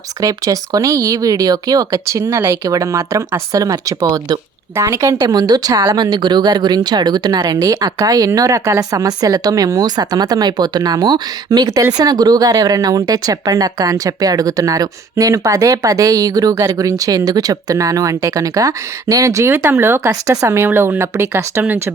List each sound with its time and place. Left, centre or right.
0.2 s speech: right
5.3 s speech: right
20.1 s speech: right